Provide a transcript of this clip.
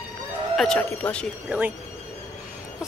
A Chucky plushie, really?